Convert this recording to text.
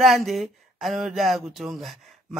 Anoda kutonga.